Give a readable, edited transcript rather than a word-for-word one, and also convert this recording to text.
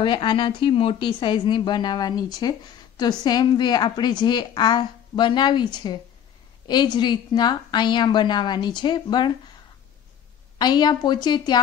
હવે આનાથી મોટી સાઇઝની બનાવવાની છે. તો સેમ વે આપણે જે આ બનાવી છે એ જ રીતના અહીંયા બનાવવાની છે, પણ અહીંયા પહોંચે ત્યાં.